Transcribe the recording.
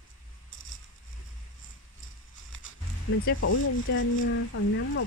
Mình sẽ phủ lên trên phần nấm một.